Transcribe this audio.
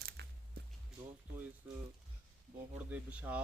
دوستو، اس بوہڑ دے وشال۔